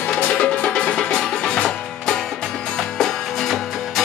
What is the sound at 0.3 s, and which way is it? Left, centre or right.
Music, centre.